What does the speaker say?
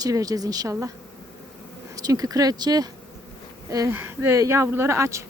Vereceğiz inşallah. Çünkü kraliçe ve yavruları aç.